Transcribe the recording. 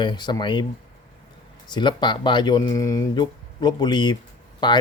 สมัย ศิลปะบายนยุคลพบุรีปลาย